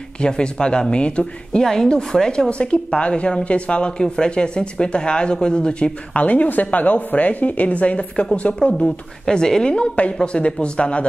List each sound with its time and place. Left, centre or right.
0.2 s speech: centre
8.8 s speech: centre